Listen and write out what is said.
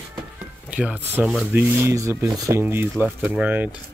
Got some of these. I've been seeing these left and right.